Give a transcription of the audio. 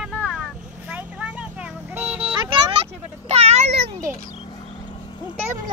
తాళుంది.